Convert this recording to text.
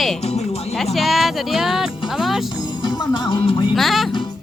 Gracias, adiós. Vamos. มา